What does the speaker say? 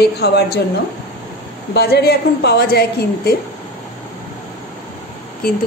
খাওয়ার জন্য। বাজারে এখন পাওয়া যায় কিনতে, কিন্তু।